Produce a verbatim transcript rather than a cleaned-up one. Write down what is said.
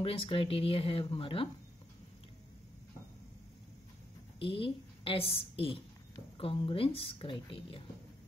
Congruence criteria है हमारा A S A congruence criteria.